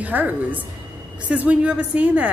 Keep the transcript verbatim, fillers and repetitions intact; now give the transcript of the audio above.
Hers. Since when you ever seen that?